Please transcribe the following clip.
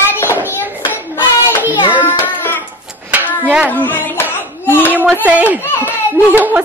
Daddy, Liam said Yeah, Liam was saying.